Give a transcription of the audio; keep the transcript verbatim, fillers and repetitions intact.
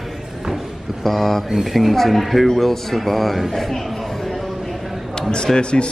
The bar in Kingsland, who will survive? And Stacey's